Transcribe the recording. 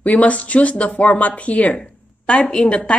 We must choose the format here. Type in the